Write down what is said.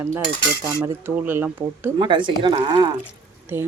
இருந்தால் அதுக்கேற்ற மாதிரி தூளெல்லாம் போட்டு அம்மா கறி செய்கிறேனா?